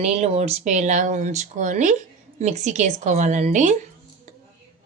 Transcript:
నీళ్ళు ఓడిసిపోయేలాగా ఉంచుకొని మిక్సీకి వేసుకోవాలండి.